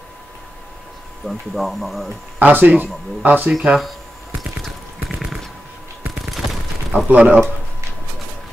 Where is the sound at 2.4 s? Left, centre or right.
Right.